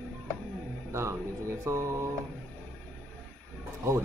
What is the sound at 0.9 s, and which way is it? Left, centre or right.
Speech, right.